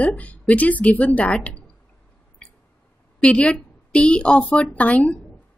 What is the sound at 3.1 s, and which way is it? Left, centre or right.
A woman's voice, centre.